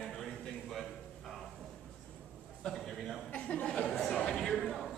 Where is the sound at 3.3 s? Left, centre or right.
Left.